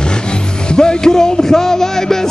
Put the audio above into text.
Week erom gaan wij met